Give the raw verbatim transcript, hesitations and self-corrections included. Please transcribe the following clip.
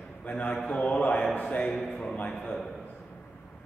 When I call, I am saved from my foes.